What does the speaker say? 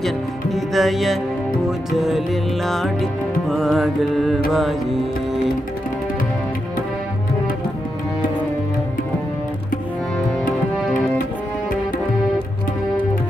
என் இதய ஊஞ்சலில் ஆடி மகிழ்வாயே.